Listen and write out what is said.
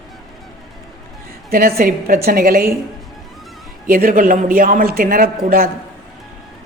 தினசரி பிரச்சனைகளை எதிர்கொள்ள முடியாமல் திணறக்கூடாது.